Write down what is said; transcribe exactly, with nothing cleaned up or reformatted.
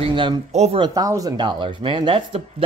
Them over a thousand dollars, man. That's the.